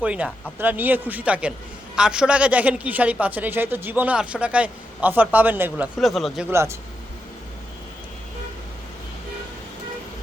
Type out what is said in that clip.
করি না, আপনারা নিয়ে খুশি থাকেন। 800 টাকায় দেখেন কি শাড়ি পাচ্ছেন। এই শাড়ি তো জীবনে 800 টাকায় অফার পাবেন না। এগুলো খুলে ফেলো যেগুলো আছে।